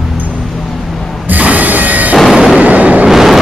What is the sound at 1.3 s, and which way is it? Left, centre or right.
Music, right.